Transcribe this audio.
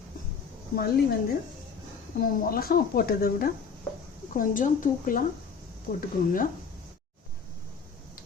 மல்லி வந்து நம்ம மிளகா போட்டதை விட கொஞ்சம் தூக்கலாக போட்டுக்கோங்க.